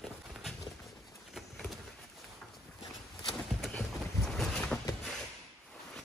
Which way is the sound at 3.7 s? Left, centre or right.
Centre.